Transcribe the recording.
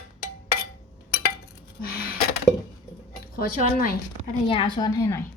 ขอช้อนหน่อย พัทยาเอาช้อนให้หน่อย